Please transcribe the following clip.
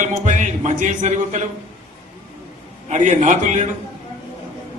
మోపైనాయి, మంచినీళ్ళు సరిపోతలేవు, అడిగే నాతులు లేడు.